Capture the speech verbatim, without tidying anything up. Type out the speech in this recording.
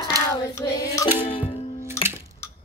Hours with you.